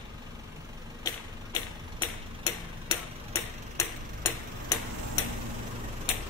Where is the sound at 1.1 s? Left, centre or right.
Left.